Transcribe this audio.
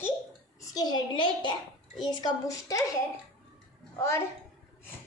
इसकी हेडलाइट है, ये इसका बूस्टर है और।